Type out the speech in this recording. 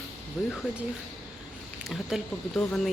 Виходів. Готель побудований.